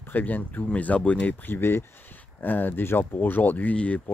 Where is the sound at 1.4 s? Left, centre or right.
Left.